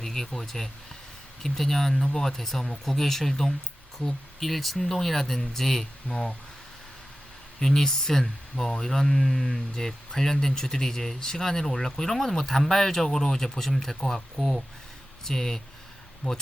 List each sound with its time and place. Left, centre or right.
0.0 s speech: centre
7.6 s speech: centre
15.2 s speech: centre
16.2 s speech: left